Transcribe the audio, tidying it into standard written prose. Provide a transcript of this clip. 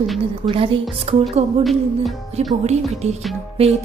തോന്നുന്നത്. കൂടാതെ സ്കൂൾ കോമ്പൗണ്ടിൽ നിന്ന് ഒരു ബോഡിയും കിട്ടിയിരിക്കുന്നു.